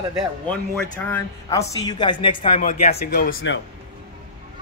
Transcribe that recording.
Of that one more time. I'll see you guys next time on Gas and Go with Snow.